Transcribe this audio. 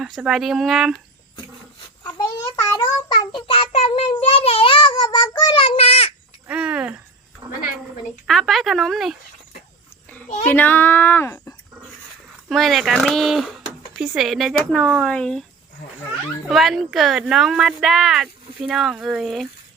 สบายดีงาม ไปนี่ปลาลูกปังติดตามตามมึงเดือดแล้วกับบักกูลังนะ ๆเออ มานั่งอยู่บัดนี้ เอาไปขนมนี่ พี่น้องเมื่อเนี่ยก็มีพิเศษในจักหน่อย วันเกิดน้องมัดด้าพี่น้องเอ๋ย